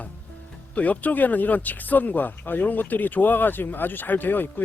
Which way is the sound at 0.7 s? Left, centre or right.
Left.